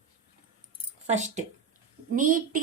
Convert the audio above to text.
First నీట్గా.